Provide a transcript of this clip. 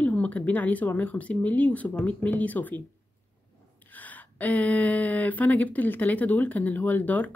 هم كاتبين عليه 750 ملي و700 ملي صافي. فأنا جبت الثلاثة دول، كان اللي هو ال dark.